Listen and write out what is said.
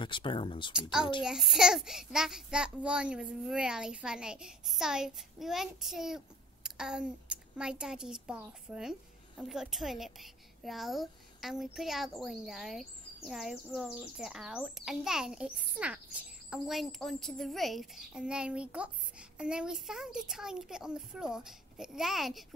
Experiments we did. Oh yes, that one was really funny. So we went to my daddy's bathroom and we got a toilet roll and we put it out the window, you know, rolled it out, and then it snapped and went onto the roof, and then we found a tiny bit on the floor, but then